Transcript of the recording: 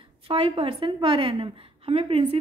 5% per annum. हमें principal.